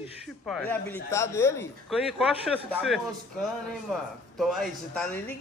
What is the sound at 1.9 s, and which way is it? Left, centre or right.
A man's voice, centre.